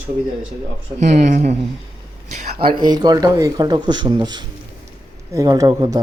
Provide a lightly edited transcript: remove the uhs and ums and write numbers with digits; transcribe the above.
ছবি দেওয়া আছে, অপশন। হুম হুম হুম। আর এই কলটাও খুব সুন্দর, এই কলটাও খুব দারুণ।